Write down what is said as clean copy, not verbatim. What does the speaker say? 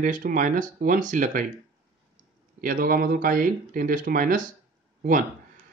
Raise to -1 शिल्लक राहील. या दोघांमधून काय येईल? 10 raise to -1.